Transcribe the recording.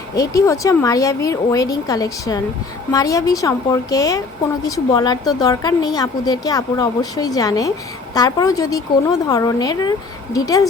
এটি হচ্ছে মারিয়াবির wedding collection. Maria B সম্পর্কে কোনো কিছু বলার তো দরকার নেই আপুদেরকে, আপুরা অবশ্যই জানে। তারপরেও যদি কোনো ধরনের ডিটেলস